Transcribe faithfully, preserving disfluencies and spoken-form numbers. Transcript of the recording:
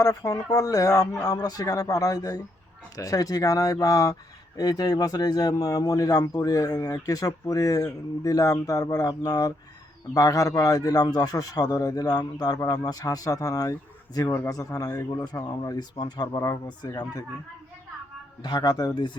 Phone করলে আম- আমরা সেখানে পাঠাই দেই তাই। সেই ঠিকানায়। বা এই তো এই বছর এই যে ম- মনিরামপুরে, কেশবপুরে দিলাম, তারপর আপনার বাঘারপাড়ায় দিলাম, যশোর সদরে দিলাম, তারপর আপনার শার্শা থানায়, ঝিকরগাছা থানায়, এগুলো সব আমরা স্পন সরবরাহ করছি এখান থেকে। ঢাকাতেও দিছি।